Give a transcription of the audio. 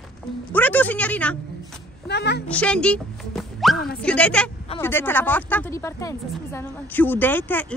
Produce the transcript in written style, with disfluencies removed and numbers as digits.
Pure tu, signorina. Mamma. Scendi. Mamma, chiudete. Mamma, chiudete la porta. Punto di partenza, scusa. Non... Chiudete.